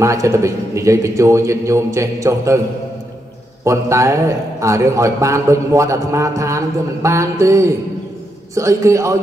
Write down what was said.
ចិត្តតែនិយាយបញ្ជោញាតិញោមចេះចុះទៅ ប៉ុន្តែអារឿងឲ្យបានដូចមាត់អាត្មាថានឹងវាមិនបានទេ។ ស្អីគេឲ្យ?